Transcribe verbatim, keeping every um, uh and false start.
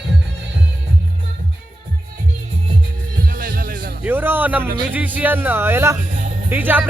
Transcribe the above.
ಇವರು ನಮ್ಮ ಮ್ಯೂಸಿಷಿಯನ್ ಎಲ್ಲ ಡಿ ಜೆ.